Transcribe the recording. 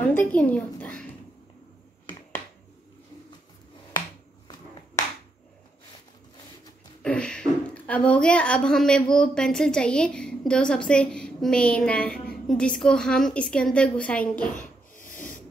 बंद क्यों नहीं होता? अब हो गया। अब हमें वो पेंसिल चाहिए जो सबसे मेन है, जिसको हम इसके अंदर घुसाएंगे।